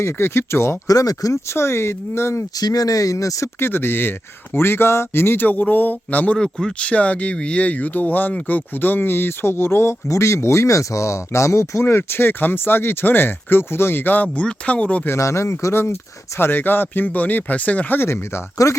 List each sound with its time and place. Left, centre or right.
0.0 s speech: left
0.9 s speech: left
1.5 s speech: left
2.6 s speech: left
3.6 s speech: left
6.3 s speech: centre; by 11.8 s left
11.8 s speech: left
15.2 s speech: left
18.5 s speech: left